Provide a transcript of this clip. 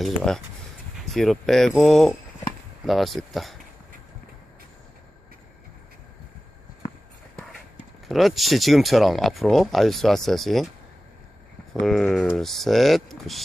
아주 좋아요. 뒤로 빼고 나갈 수 있다. 그렇지. 지금처럼 앞으로 아주 좋았어요. 둘, 셋, good.